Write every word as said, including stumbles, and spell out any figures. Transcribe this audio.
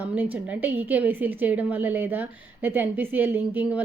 గమనించండి. అంటే ఈకేవైసీలు చేయడం వల్ల లేదా లేకపోతే ఎన్పిసిఐ లింకింగ్ వల్ల.